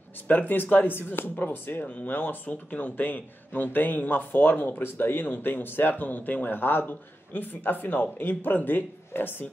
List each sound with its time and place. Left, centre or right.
0.3 s a man's voice: left
1.8 s a man's voice: left